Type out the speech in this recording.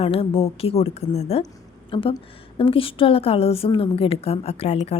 ആണ് ബോക്കി കൊടുക്കുന്നത്. അപ്പം നമുക്കിഷ്ടമുള്ള കളേഴ്സും നമുക്ക് എടുക്കാം. അക്രാലിക്.